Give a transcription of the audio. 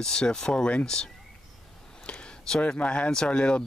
Its forewings. Sorry if my hands are a little